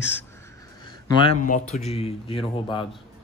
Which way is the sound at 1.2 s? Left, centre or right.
Left.